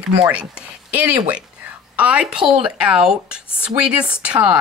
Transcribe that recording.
Morning. Anyway, I pulled out Sweetest Time.